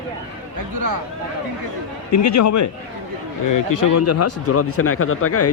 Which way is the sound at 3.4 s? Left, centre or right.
Left.